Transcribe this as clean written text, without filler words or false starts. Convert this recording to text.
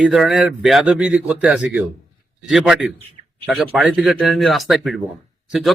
এই ধরনের বেয়াদবি যদি করতে আসে কেউ, যে পার্টির, তাকে বাড়ি থেকে টেনে নিয়ে রাস্তায় পিটবো। সে।